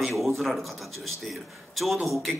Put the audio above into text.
い大空の形をしている。ちょうど法華。